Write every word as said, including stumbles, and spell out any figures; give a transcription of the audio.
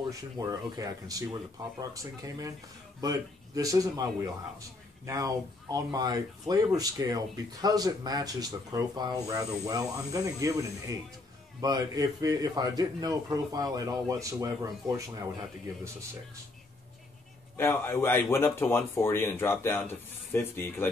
Portion where, okay, I can see where the Pop Rocks thing came in, but this isn't my wheelhouse. Now, on my flavor scale, because it matches the profile rather well, I'm gonna give it an eight. But if it, if I didn't know a profile at all whatsoever, unfortunately, I would have to give this a six. Now, I, I went up to one forty and it dropped down to fifty because I